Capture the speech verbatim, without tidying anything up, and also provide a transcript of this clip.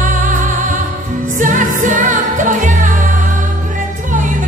Zar sam to ja pred tvojim